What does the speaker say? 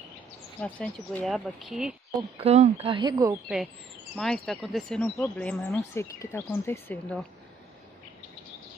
Bastante goiaba aqui. O cão carregou o pé, mas tá acontecendo um problema. Eu não sei o que que tá acontecendo, ó.